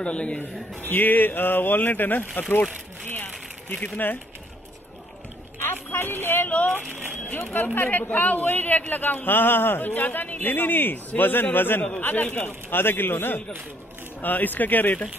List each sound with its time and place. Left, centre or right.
0.0 s a man's voice: left
0.7 s speech: left
3.1 s a sound: left
3.7 s speech: left
5.6 s a sound: left
6.2 s speech: left
6.9 s speech: right
7.5 s speech: left